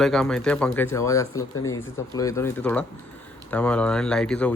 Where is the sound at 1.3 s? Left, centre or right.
Left.